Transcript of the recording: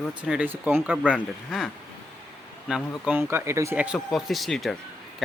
পাচ্ছেন এটা হচ্ছে কঙ্কা ব্র্যান্ডের, হ্যাঁ, নাম হবে কঙ্কা। এটা হচ্ছে 125 লিটার।